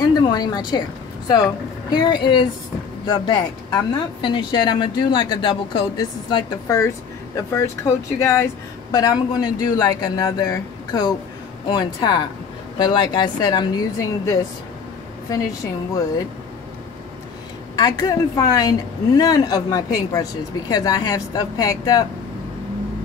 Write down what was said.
In the morning, my chair. So here is the back. I'm not finished yet. I'm gonna do like a double coat. This is like the first coat, you guys, but I'm gonna do like another coat on top. But like I said, I'm using this finishing wood. I couldn't find none of my paintbrushes because I have stuff packed up.